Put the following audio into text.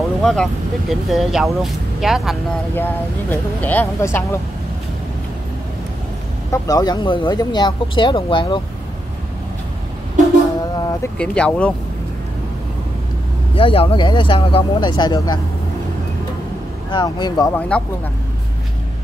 Luôn á con, tiết kiệm dầu luôn, giá thành và nhiên liệu cũng rẻ, không coi xăng luôn. Tốc độ vẫn 10 ngửa giống nhau, khúc xéo đồng hoàng luôn. Tiết kiệm dầu luôn. Giá dầu nó rẻ, giá xăng là con mua cái này xài được nè. Thấy không? Nguyên bộ bằng inox luôn nè.